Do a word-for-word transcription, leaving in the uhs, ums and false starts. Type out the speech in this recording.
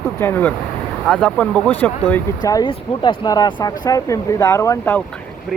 YouTube चॅनलवर आज आपण बघू शकतोय की चाळीस फूट असणारा साक्षाळ पिंपरी दारवंटा.